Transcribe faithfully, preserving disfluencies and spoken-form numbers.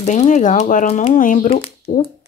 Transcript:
Bem legal, agora eu não lembro o